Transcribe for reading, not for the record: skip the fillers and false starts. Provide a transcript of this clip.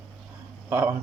Bawang.